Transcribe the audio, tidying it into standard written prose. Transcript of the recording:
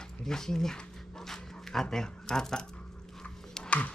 嬉しいね。わかったよ、わかった。